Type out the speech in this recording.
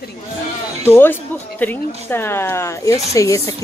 2 por 30. Eu sei, esse aqui.